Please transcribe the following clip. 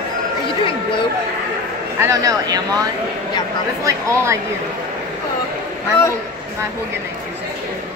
Are you doing blue? I don't know, am I? Yeah, probably. That's like all I do. My whole gimmick is just blue.